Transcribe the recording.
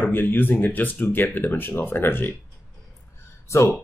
We are using it just to get the dimension of energy. So